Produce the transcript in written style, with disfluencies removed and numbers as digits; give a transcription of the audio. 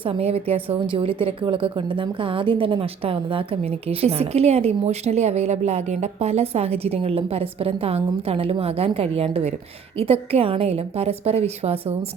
സമയ വ്യത്യാസവും ജോലി തിരക്കുകളൊക്കെ കൊണ്ട് നമുക്ക് ആദ്യം തന്നെ നഷ്ടമാവുന്നത് ആ communication. Physically and emotionally available ആകേണ്ട പല സാഹചര്യങ്ങളിലും പരസ്പരം താങ്ങും തണലും ആകാൻ കഴിയാണ്ട് വരും. ഇതൊക്കെ ആണേലും പരസ്പര വിശ്വാസവും.